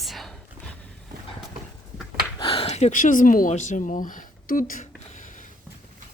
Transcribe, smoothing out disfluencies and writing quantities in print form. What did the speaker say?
Якщо зможемо. Тут.